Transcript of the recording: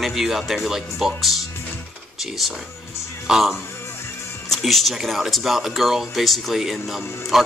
Any of you out there who like books, geez, sorry. You should check it out. It's about a girl basically in